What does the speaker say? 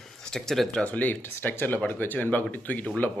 Structure எடுத்துட்டா சொல்லி ஸ்ட்ரக்சரில் படுக்க வச்சு வெண்பா குட்டி தூக்கிட்டு உள்ளே.